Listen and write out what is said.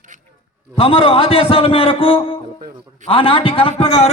తమరు ఆదేశాల మేరకు ఆనాటి కలెక్టర్ గారు.